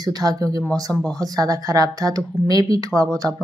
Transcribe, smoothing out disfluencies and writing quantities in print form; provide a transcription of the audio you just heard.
था क्योंकि मौसम बहुत ज़्यादा ख़राब था, तो मैं भी थोड़ा बहुत आप।